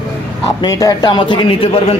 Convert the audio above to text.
আপনি এটা একটা আমার থেকে নিতে পারবেন।